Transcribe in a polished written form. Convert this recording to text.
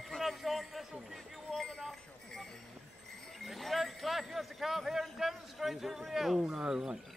Gloves on, this will keep you warm enough. If you don't clap, you have to come up here and demonstrate to everybody else. Oh no, right.